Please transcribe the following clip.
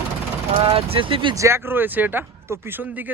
JCB Jack রয়েছে এটা। তো পিছন দিকে।